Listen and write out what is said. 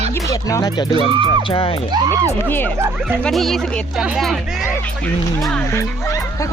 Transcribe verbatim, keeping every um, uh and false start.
ยี่สิบเอ็ดเนาะ น่าจะเดือนใช่ใช่ ยังไม่ถึงพี่ วันที่ ยี่สิบเอ็ดจำได้ อืม